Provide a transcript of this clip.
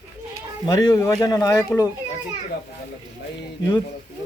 మరియు యువజన నాయకులు, యూత్.